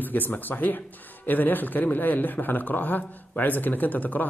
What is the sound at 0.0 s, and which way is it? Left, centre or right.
A man's voice, left.